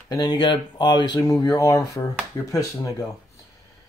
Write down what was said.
And then you got to obviously move your arm for your piston to go.